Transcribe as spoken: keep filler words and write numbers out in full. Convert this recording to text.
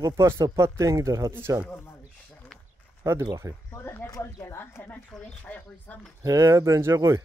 Koparsa pat diye gider Hatice Hanım. Olmaz inşallah. Hadi bakayım. Sonra ne gol gel ha? Hemen şuraya çay koysam mı? He, bence koy.